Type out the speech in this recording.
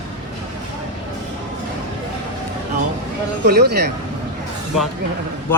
เอาตัวเร็วแท้ บอก